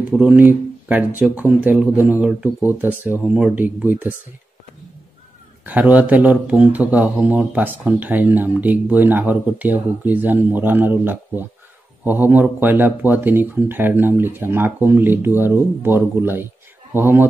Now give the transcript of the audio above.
পুৰণি কাৰ্যক্ষম তেল শোধনাগাৰটো ক'ত আছে? অসমৰ ডিগবৈত আছে। খাৰুৱা তেলৰ পুং থকা অসমৰ পাঁচখন ঠাইৰ নাম? ডিগবৈ, নাহৰকটীয়া, হুগ্ৰীজান, মৰাণ আৰু লাকুৱা। অসমৰ কয়লা পোৱা তিনিখন ঠাইৰ নাম লিখা। মাকুম, লিডু আৰু বৰগোলাই। অসমত।